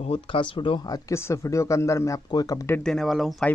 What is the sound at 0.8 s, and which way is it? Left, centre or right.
Speech, left.